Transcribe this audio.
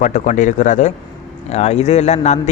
பட்டு கொண்டிருக்கிறது. இது எல்லாம் நந்தி.